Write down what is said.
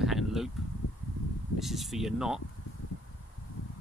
Hand loop. This is for your knot.